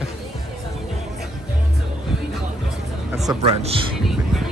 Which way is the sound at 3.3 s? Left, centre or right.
Centre.